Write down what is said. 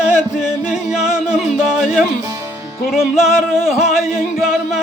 Milletimin yanındayım. Kurumları hain görmem.